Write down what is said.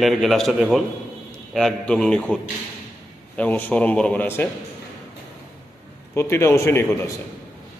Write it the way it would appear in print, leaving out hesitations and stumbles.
এর গ্লাসটা দেখুন, একদম নিখুঁত এবং শোরুম বরাবর আছে, প্রতিটা অংশ নিখুঁত আছে।